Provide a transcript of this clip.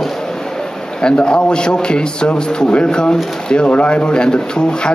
And our showcase serves to welcome their arrival and to help.